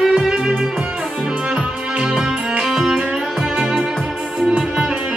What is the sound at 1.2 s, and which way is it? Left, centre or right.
Music, right.